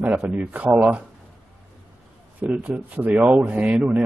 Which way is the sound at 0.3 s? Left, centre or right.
Right.